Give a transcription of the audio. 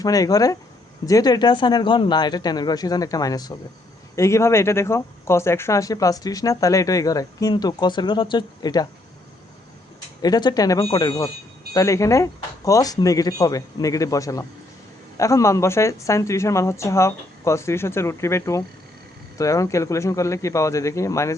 মানে এই ঘরে যেহেতু এটা সাইনের ঘর না, এটা টেনের ঘর, সেজন্য একটা মাইনাস হবে। একইভাবে এটা দেখো, কস 180 প্লাস 30 না, তাহলে এটা এই ঘরে, কিন্তু কসের ঘর হচ্ছে এটা, এটা হচ্ছে টেন এবং কটের ঘর, তাহলে এখানে কস নেগেটিভ হবে, নেগেটিভ বসালাম। এখন মান বসাই, সাইন 30-এর মান হচ্ছে হাফ, কস 30 হচ্ছে √3/2। তো এখন ক্যালকুলেশন করলে কি পাওয়া যায় দেখি, মাইনাস।